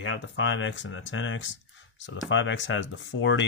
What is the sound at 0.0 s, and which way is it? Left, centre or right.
Speech, left.